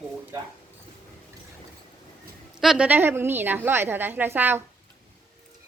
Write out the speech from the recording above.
ปูอีกละ ต้นตัวได้ให้มึงมีนะร้อยเท่าได120